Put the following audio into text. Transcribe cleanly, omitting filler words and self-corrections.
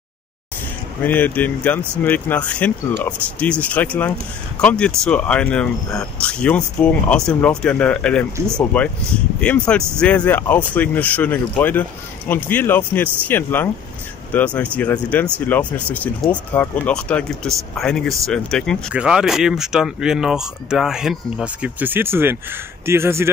Wenn ihr den ganzen Weg nach hinten lauft, diese Strecke lang, kommt ihr zu einem Triumphbogen. Außerdem lauft ihr an der LMU vorbei. Ebenfalls sehr, sehr aufregende, schöne Gebäude. Und wir laufen jetzt hier entlang. Da ist nämlich die Residenz. Wir laufen jetzt durch den Hofpark und auch da gibt es einiges zu entdecken. Gerade eben standen wir noch da hinten. Was gibt es hier zu sehen? Die Residenz.